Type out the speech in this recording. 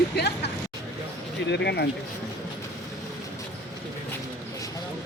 ఇటు తిరగండి ఆంటీ.